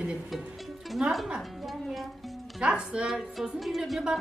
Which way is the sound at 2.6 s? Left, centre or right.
Right.